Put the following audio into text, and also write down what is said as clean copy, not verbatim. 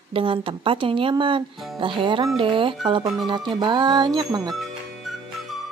Dengan tempat yang nyaman. Gak heran deh kalau peminatnya banyak banget.